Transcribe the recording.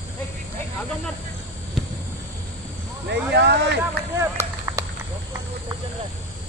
नहीं यार।